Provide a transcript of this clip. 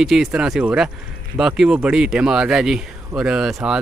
नीचे इस तरह से हो रहा है, बाकी वो बड़ी ईंटें मार रहा है जी। और साथ।